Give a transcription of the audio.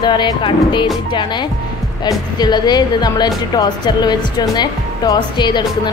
പറയുക, കട്ട് ചെയ്തിട്ടാണ് എടുത്തിട്ടുള്ളത്. ഇത് നമ്മളായിട്ട് ടോസ്റ്ററിൽ വെച്ചിട്ടൊന്ന് ടോസ്റ്റ് ചെയ്തെടുക്കുന്നുണ്ട്.